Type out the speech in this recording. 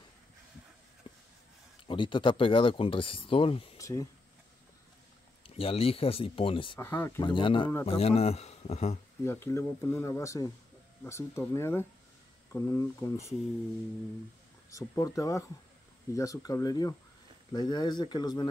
Ahorita está pegada con resistol. Sí. Ya lijas y pones. Ajá, aquí mañana, le voy a poner una tapa. Ajá. Y aquí le voy a poner una base así torneada con su soporte abajo y ya su cablerío. La idea es de que los